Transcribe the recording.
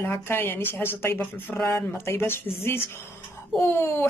هكا، يعني شي حاجة طيبة في الفران ما طيباش في الزيت.